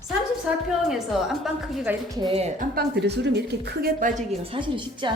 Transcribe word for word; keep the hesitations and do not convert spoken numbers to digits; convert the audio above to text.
삼십사 평에서 안방 크기가 이렇게, 안방 드레스룸이 이렇게 크게 빠지기가 사실은 쉽지 않아요.